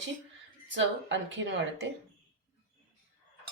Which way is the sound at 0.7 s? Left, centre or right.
Right.